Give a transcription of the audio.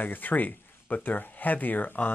Omega-3, but they're heavier on